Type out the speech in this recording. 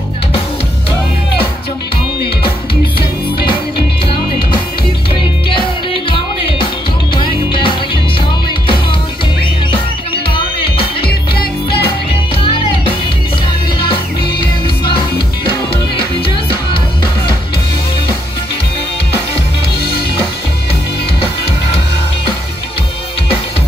Jump on it. If you sexy, then flaunt it. If you freaky, then own it. Don't brag about it, come show me. Come on, dance, jump on it. If you sexy, then flaunt it. If you shot it like me in the spot, don't believe me, just watch.